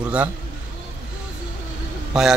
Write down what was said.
Burada. Bayağı.